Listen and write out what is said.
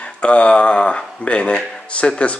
Bene, 7.